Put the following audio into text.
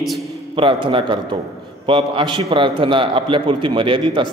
प्रार्थना करतो. पण अशी प्रार्थना आपल्यापुरती मर्यादित असते.